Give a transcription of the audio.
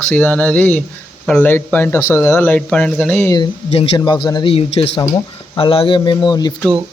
ఇది అనేది ఇక్కడ లైట్ పాయింట్ వస్తుంది కదా, లైట్ పాయింట్ కానీ జంక్షన్ బాక్స్ అనేది యూజ్ చేస్తాము. అలాగే మేము లిఫ్ట్.